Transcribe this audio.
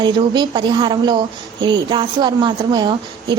మరి రూబీ పరిహారంలో ఈ రాశి వారు మాత్రమే ఈ